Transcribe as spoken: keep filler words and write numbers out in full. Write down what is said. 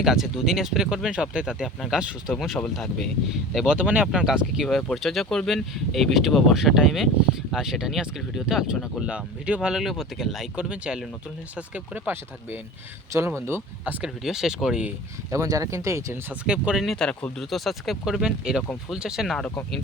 গাছে দুদিন স্প্রে করবেন সপ্তাহে, তাতে আপনার গাছ সুস্থ এবং সবল থাকবে। তাই বর্তমানে আপনার গাছকে কীভাবে পরিচর্যা করবেন এই বৃষ্টি বা বর্ষার টাইমে, আর সেটা নিয়ে আজকের ভিডিওতে আলোচনা করলাম। ভিডিও ভালো লাগলে প্রত্যেকে লাইক করবেন, চ্যানেলে নতুন হলে সাবস্ক্রাইব করে পাশে থাকবেন। চলুন বন্ধু, আজকের ভিডিও শেষ করি। এবং যারা কিন্তু এই চ্যানেল সাবস্ক্রাইব করেননি তারা খুব দ্রুত সাবস্ক্রাইব করবেন। এরকম ফুল চাষের নানা রকম।